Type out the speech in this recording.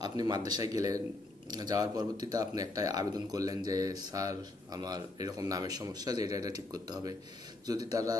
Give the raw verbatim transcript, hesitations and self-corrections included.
আপনি মাদ্রাসায় গেলেন, যাওয়ার পরবর্তীতে আপনি একটা আবেদন করলেন যে স্যার আমার এরকম নামের সমস্যা, যে এটা এটা ঠিক করতে হবে। যদি তারা।